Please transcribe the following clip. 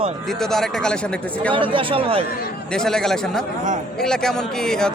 দ্বিতীয়ত আরেকটা কালেকশন দেখতেছি, কেমন? দেশাল ভাই। দেশালের কালেকশন না? হ্যাঁ। এগুলা কেমন কি?